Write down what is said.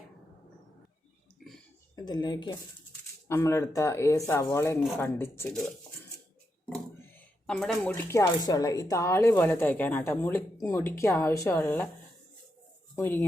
ഇതിലേക്ക് നമ്മളെടുത്ത ഈ സവോള ഇങ്ങ് കണ്ടിച്ചിടുക. നമ്മുടെ മുടിക്ക് ആവശ്യമുള്ള ഈ താളി പോലെ തേക്കാനാട്ടോ. മുടിക്ക് ആവശ്യമുള്ള മുരിങ്ങ.